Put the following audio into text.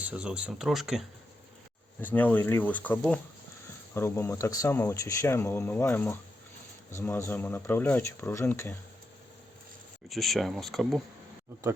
Зовсім трошки. Зняли ліву скобу, робимо так само, очищаємо, вимиваємо, змазуємо направляючі пружинки. Очищаємо скобу. Так.